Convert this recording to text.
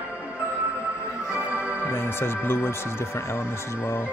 Then it says Blue Whips is different elements as well.